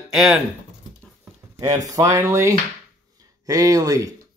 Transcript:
N. And finally, Haley.